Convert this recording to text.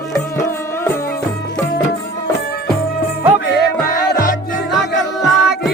ہو وے میں رج نہ گلاں۔